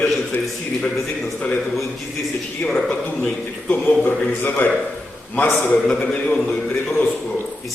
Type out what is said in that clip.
Беженцев из Сирии приблизительно составляет около 10 тысяч евро. Подумайте, кто мог бы организовать массовую многомиллионную переброску из